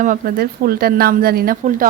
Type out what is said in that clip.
আপনাদের, ফুলটার নাম জানি না, ফুলটা।